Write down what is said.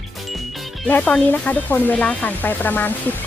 และตอนนี้นะคะทุกคนเวลาผ่านไปประมาณ 10